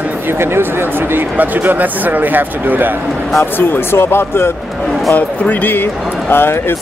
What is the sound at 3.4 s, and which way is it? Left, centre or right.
Speech, left.